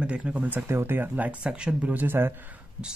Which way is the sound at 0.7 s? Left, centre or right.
Right.